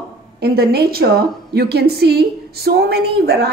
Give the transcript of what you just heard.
In the nature, you can see so many varieties.